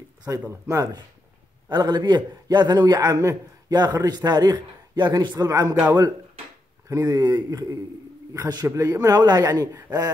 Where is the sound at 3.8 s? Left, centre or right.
Right.